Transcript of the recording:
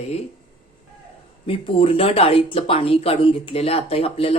मी पूर्ण डाळीतलं पाणी काढून घेतलेलं आहे. आता हे आपल्याला.